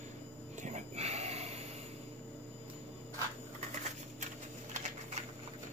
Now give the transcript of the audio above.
Damn it.